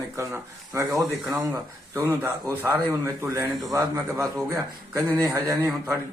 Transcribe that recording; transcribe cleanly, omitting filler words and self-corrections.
نکلنا۔ میں کہیا اوہ دیکھنا ہوؤ گا تے اوہنوں اوہ سارے ہن میرے توں لینے توں بعد میں کہیا بس ہو گیا۔ کہندے نہیں، ہجے نہیں، ہن تہاڈی۔